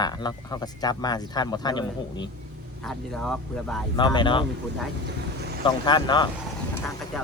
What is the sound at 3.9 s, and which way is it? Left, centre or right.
Speech, centre.